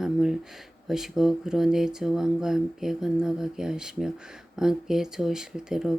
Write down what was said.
보시고 그로 내 주 왕과 함께 건너가게 하시며 왕께 좋으실 대로.